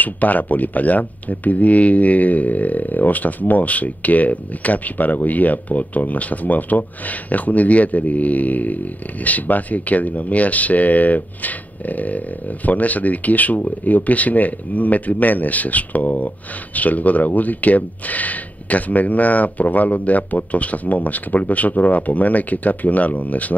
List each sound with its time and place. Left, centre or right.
0.0 s speech: left